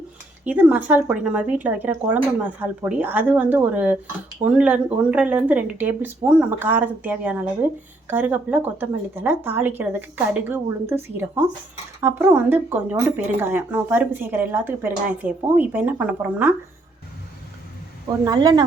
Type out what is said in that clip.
இது மசால் பொடி, நம்ம வீட்டில் வைக்கிற குழம்பு மசால் பொடி. அது வந்து ஒரு 1.5லேருந்து 2 டேபிள் ஸ்பூன் நம்ம காரத்துக்கு தேவையான அளவு. கருவேப்பிலை, கொத்தமல்லி தழை, தாளிக்கிறதுக்கு கடுகு, உளுந்து, சீரகம், அப்புறம் வந்து கொஞ்சோண்டு பெருங்காயம். நம்ம பருப்பு சேர்க்குற எல்லாத்துக்கும் பெருங்காயம் சேர்ப்போம். இப்போ என்ன பண்ண போகிறோம்னா, ஒரு நல்லெண்ணெய்.